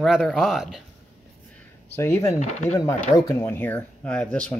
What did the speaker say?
Rather odd. So even my broken one here, I have this one.